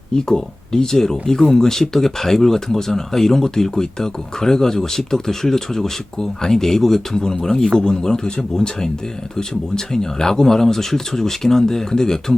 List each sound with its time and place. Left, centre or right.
0.1 s a man's voice: centre